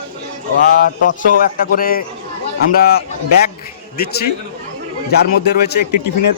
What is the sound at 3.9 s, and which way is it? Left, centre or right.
Speech, left.